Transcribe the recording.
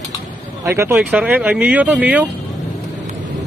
Ay kato XRM, ay Mio to, Mio.